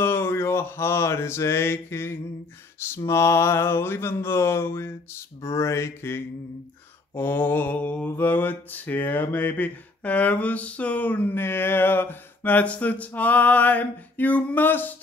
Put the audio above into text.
Though your heart is aching, smile even though it's breaking. Although a tear may be ever so near, that's the time you must.